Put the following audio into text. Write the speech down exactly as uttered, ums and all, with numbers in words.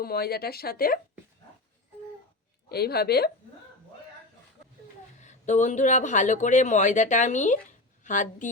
ময়দাটার সাথে এইভাবে। তো বন্ধুরা, ভালো করে ময়দাটা আমি হাত দিয়ে।